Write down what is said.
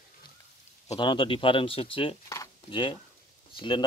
প্রধানত ডিফারেন্স হচ্ছে যে সিলিন্ডার।